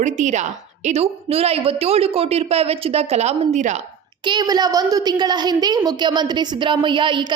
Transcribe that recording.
ನೋಡಿದ್ದೀರಾ? ಇದು 157 ಕೋಟಿ ರೂಪಾಯಿ ವೆಚ್ಚದ ಕಲಾಮಂದಿರ. ಕೇವಲ ಒಂದು ತಿಂಗಳ ಹಿಂದೆ ಮುಖ್ಯಮಂತ್ರಿ ಸಿದ್ದರಾಮಯ್ಯ ಈ